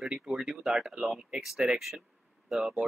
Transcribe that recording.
Already told you that along x direction the body.